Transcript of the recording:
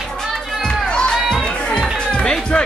Matrix.